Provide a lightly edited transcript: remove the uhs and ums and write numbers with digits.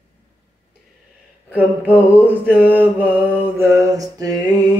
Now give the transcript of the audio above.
Composed of all the things.